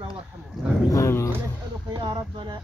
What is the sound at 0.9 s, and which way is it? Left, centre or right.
Speech, left.